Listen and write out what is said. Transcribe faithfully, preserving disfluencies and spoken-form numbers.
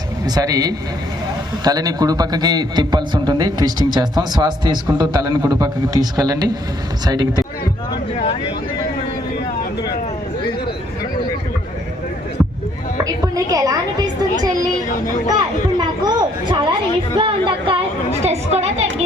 ఈసారి తలని కుడి పక్కకి తిప్పాల్సి ఉంటుంది. ట్విస్టింగ్ చేస్తాం. శ్వాస తీసుకుంటూ తలని కుడి పక్కకి తీసుకెళ్ళండి, సైడ్కి తిప్ప. ఇప్పుడు నీకు ఎలా అనిపిస్తుంది చెల్లి? అక్క, ఇప్పుడు నాకు చాలా రిలీఫ్గా ఉంది అక్క. స్ట్రెస్ కూడా తగ్గింది.